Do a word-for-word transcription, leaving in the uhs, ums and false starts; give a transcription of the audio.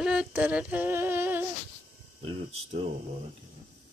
Leave it still, bud.